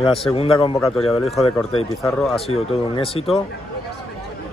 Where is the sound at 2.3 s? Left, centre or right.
Left.